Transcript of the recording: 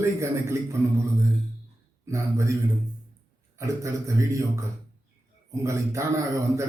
ஐக்கானை கிளிக் பண்ணும் பொழுது நான் பதிவிடும் அடுத்தடுத்த வீடியோக்கள் உங்களை தானாக.